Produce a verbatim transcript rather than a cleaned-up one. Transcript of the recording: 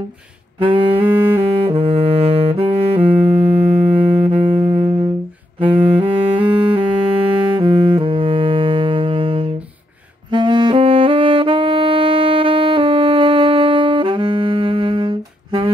(no speech)